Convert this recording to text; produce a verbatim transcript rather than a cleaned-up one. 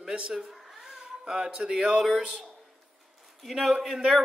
Submissive uh, to the elders. You know, in their